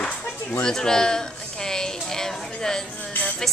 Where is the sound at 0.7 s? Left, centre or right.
Centre.